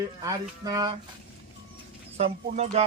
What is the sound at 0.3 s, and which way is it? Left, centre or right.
Speech, centre.